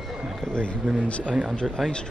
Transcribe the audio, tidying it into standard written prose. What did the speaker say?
Look at the women's 800 A.